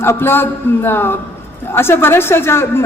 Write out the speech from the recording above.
आपलं अशा बऱ्याचशा ज्या.